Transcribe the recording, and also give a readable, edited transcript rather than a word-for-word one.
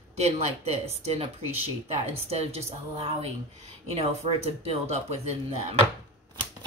Didn't like this, didn't appreciate that, instead of just allowing, you know, for it to build up within them.